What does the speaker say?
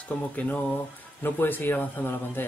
Como que no puede seguir avanzando la pantalla.